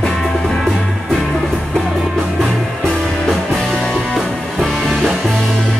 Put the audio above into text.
(no speech)